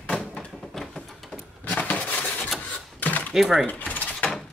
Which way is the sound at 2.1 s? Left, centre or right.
Left.